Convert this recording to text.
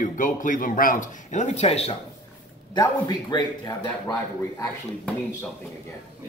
Go Cleveland Browns. And let me tell you something. That would be great to have that rivalry actually mean something again.